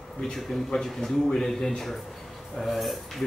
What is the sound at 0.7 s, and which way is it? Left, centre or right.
Speech, centre.